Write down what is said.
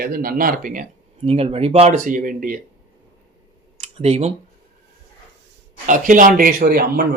நன்னா இருப்பீங்க. நீங்கள் வழிபாடு செய்ய வேண்டிய தெய்வம் அகிலாண்டேஸ்வரி அம்மன்.